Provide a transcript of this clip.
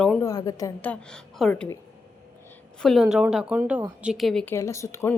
Round ಆಗುತ್ತೆ ಅಂತ ಹೊರಟ್ವಿ. ಫುಲ್ ಒಂದು ರೌಂಡ್ ಹಾಕ್ಕೊಂಡು GKVK ಎಲ್ಲ ಸುತ್ಕೊಂಡು.